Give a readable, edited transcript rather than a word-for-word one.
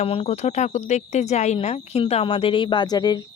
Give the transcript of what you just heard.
এমন কোথাও ঠাকুর দেখতে যাই না, কিন্তু আমাদের এই বাজারের।